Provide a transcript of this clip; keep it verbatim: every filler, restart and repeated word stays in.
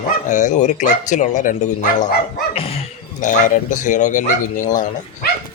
അതായത് ഒരു ക്ലച്ചിലുള്ള രണ്ട് കുഞ്ഞുങ്ങളാണ്. രണ്ട് സീറോ കല്ലി കുഞ്ഞുങ്ങളാണ്.